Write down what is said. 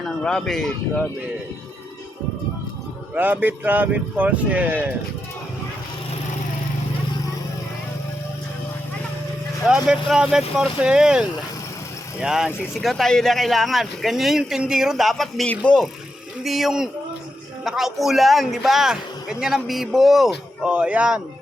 Ng rabbit, rabbit. Rabbit, rabbit for sale. Rabbit, rabbit for sale. Ayan, sisigaw tayo na kailangan. Ganyan yung tindero, dapat bibo. Hindi yung nakaupo lang, di ba? Ganyan ang bibo. O, ayan.